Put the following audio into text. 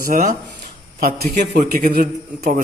ছাড়া প্রার্থীকে পরীক্ষা কেন্দ্রে প্রবেশ।